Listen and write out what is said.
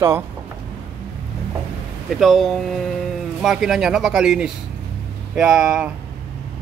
Itong makina niya napakalinis. Kaya.